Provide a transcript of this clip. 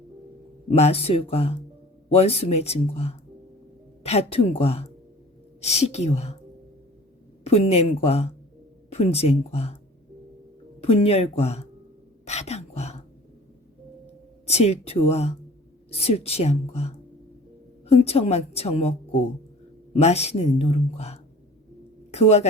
마술과 원수 맺음과 다툼과 시기와 분냄과 분쟁과 분열과 파당과 질투와 술 취함과 흥청망청 먹고 마시는 노름과 그와.